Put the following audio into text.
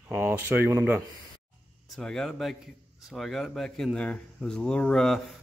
I'll show you when I'm done. So I got it back in there. It was a little rough.